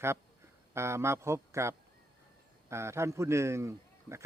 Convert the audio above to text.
ครับ มาพบกับ ท่านผู้หนึ่งนะ